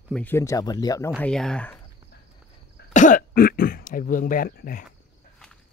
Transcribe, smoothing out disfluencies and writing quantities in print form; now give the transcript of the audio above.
Mình chuyên chở vật liệu nó hay hay vương bén đây.